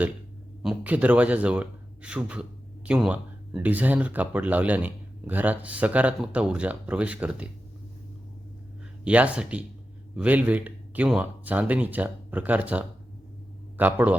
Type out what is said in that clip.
मुख्य दरवाजाजवळ शुभ किंवा डिझायनर कापड लावल्याने घरात सकारात्मकता ऊर्जा प्रवेश करते. यासाठी वेल्वेट किंवा चांदणीच्या प्रकारचा कापड.